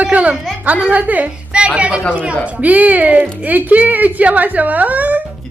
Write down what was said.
Bakalım. Anıl hadi. Ben Hadi bakalım Eda. 1, 2, 3 yavaş yavaş.